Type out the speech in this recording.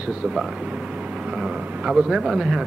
To survive. I was never unhappy.